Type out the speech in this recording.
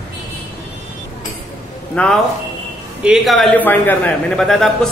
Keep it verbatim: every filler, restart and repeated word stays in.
Now ए का value find करना है। मैंने बताया था आपको।